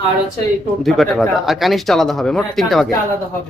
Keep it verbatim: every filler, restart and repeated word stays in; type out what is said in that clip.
আর হচ্ছে এই দুই পাট আলাদা, আর কানিসটা আলাদা হবে, মোট তিনটা ভাগে। আলাদা হবে।